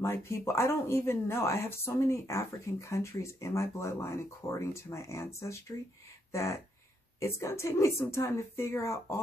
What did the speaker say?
My people, I don't even know. I have so many African countries in my bloodline according to my ancestry that it's going to take me some time to figure out.